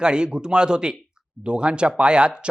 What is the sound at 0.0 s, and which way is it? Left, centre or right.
Speech, centre.